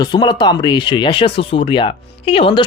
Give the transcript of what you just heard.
ಸುಮಲತಾ ಅಂಬರೀಶ್, ಯಶಸ್ಸು ಸೂರ್ಯ, ಹೀಗೆ ಒಂದಷ್ಟು.